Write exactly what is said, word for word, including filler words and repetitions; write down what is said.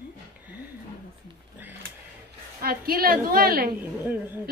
Aquí le duele.